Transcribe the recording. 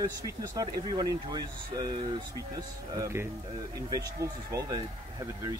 Sweetness, not everyone enjoys sweetness. Okay. In vegetables as well, they have it very